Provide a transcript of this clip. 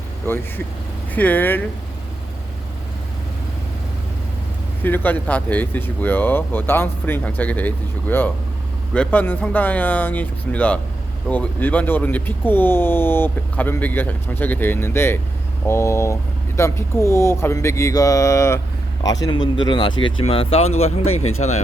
여기 휠까지 다 되어 있으시고요. 다운 스프링 장착이 되어 있으시고요. 외판은 상당히 좋습니다. 그리고 일반적으로 이제 피코 가변배기가 장착이 되어 있는데, 일단 피코 가변배기가 아시는 분들은 아시겠지만 사운드가 상당히 괜찮아요.